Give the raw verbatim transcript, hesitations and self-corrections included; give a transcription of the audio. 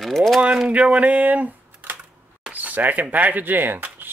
One going in. Second package in.